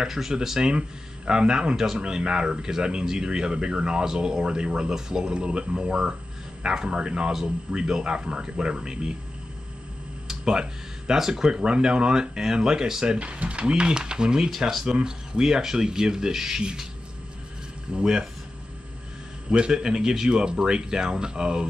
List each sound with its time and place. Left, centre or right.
0.0 s speech: centre
0.7 s speech: right
4.4 s speech: right
10.2 s a sound: right
11.1 s speech: centre
13.2 s speech: right; by 16.6 s centre
17.9 s speech: right
19.7 s speech: right